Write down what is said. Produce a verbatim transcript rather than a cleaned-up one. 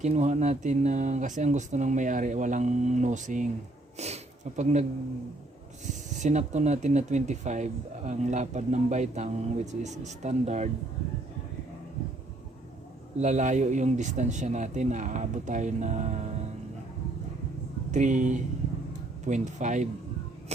Kinuha natin na kasi ang gusto ng may-ari walang nosing. Kapag nag sinakto natin na twenty-five ang lapad ng baitang, which is standard, lalayo yung distansya natin, aabot tayo ng three point five.